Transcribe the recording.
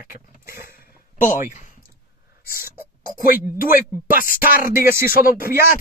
Poi, quei due bastardi che si sono piati.